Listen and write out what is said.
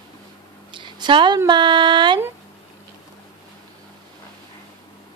Salman.